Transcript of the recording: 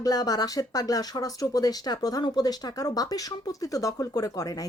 বা রাশেদ পাগলা, স্বরাষ্ট্র উপদেষ্টা, প্রধান উপদেষ্টা কারো বাপের সম্পত্তি তো দখল করে করে নাই।